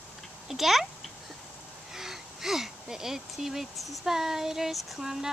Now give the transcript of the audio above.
Again? The itsy bitsy spiders climbed.